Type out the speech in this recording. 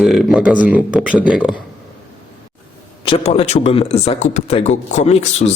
Magazynu poprzedniego. Czy poleciłbym zakup tego komiksu?